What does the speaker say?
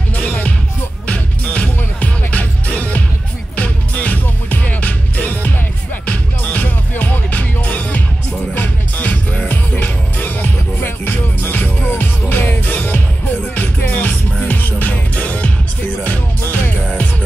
And I'm like Detroit with that three-pointer, like Ice Cube got that three-pointer league going down. Getting flashback when I was down there on the 3 on 3. We took over that team. Grab the wall, wiggle like you tryna make your ass fall off. Hella thick, I'ma smash 'em all. Speed up, gas.